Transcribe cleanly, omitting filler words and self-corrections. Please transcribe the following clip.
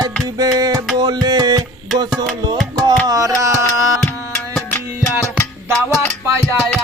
দিবে বলে গোসল করায়। বিয়ার দাওয়াত পাইয়া।